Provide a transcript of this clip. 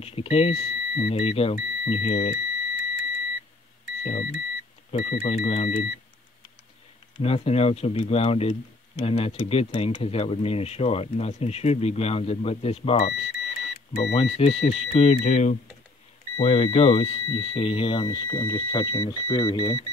The case, and there you go, you hear it. So perfectly grounded. Nothing else will be grounded, and that's a good thing because that would mean a short. Nothing should be grounded but this box. But once this is screwed to where it goes, you see here on the screw, I'm just touching the screw here.